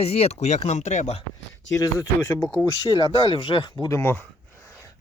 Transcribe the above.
Розетку, як нам треба, через оцю ось бокову щель, а далі вже будемо.